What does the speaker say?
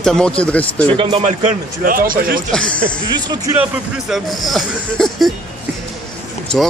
T'as manqué de respect. Je fais comme dans Malcolm, tu l'attends quand il juste reculer un peu plus là. Tu vois,